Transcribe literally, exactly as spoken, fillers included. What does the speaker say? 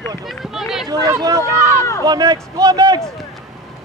Julie as well. Go on, Megs. Go on, Megs.